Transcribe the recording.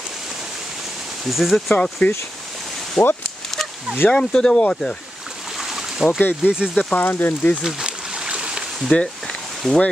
This is a trout fish. Whoop! Jump to the water. Okay, this is the pond and this is the way.